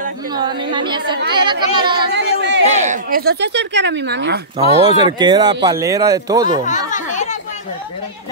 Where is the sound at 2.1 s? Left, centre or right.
Right.